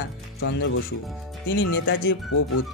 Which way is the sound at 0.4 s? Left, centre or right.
Left.